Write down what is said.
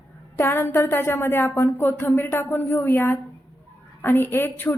त्यानंतर त्याच्यामध्ये आपण कोथिंबीर टाकून घेऊयात आणि एक छोटी.